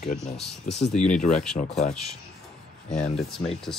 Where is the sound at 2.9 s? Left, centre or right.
Centre.